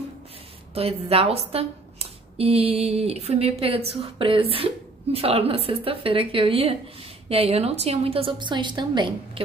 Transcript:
Tô exausta e fui meio pega de surpresa. Me falaram na sexta-feira que eu ia, e aí eu não tinha muitas opções também, porque